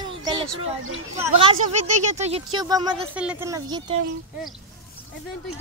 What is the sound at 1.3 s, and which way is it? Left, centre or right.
Speech, centre.